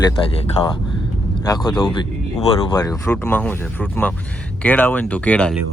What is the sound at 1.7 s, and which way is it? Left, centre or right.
Speech, centre.